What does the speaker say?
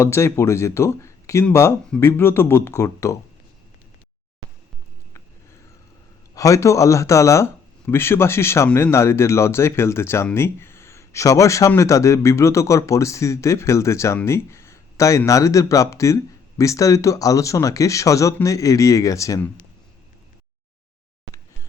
লজ্জায় পড়ে যেত কিংবা বিব্রত বোধ করত। হয়তো আল্লাহ তাআলা বিশ্ববাসীর সামনে নারীদের লজ্জায় ফেলতে চাননি, সবার সামনে তাদের বিব্রতকর পরিস্থিতিতে ফেলতে চাননি, তাই নারীদের প্রাপ্তির বিস্তারিত আলোচনাকে সযত্নে এড়িয়ে গেছেন।